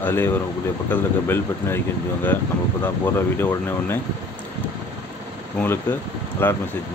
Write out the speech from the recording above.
அதிலே வரக்கூடிய பக்கத்தில் இருக்க பெல் பட்டனை அழுத்தி வச்சுக்கோங்க. நம்ம இப்போ தான் போடுற வீடியோ உடனே உடனே உங்களுக்கு அலர்ட் மெசேஜ்.